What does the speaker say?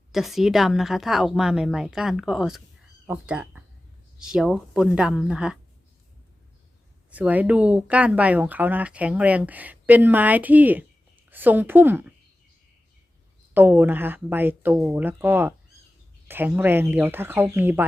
จะสีดำนะคะ ถ้าออกมาใหม่ๆก้านก็ออกจะ เขียวปนดำนะคะ สวยดูก้านใบของเขานะคะ แข็งแรงเป็นไม้ที่ ทรงพุ่ม โตนะคะ ใบโตแล้วก็ แข็งแรงเดี๋ยวถ้าเขามีใบ